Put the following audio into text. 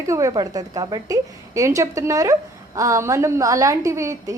ఉపయోగపడుతుంది. కాబట్టి ఏం చెప్తున్నారు, మనం అలాంటివి.